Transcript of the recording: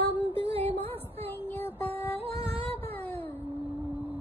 Tươi mát xanh như ta lá vàng.